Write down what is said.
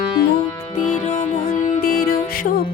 মুক্তির মন্দির।